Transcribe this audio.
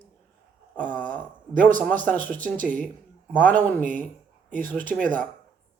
దేవుడు సమస్తాన్ని సృష్టించి మానవుణ్ణి ఈ సృష్టి మీద.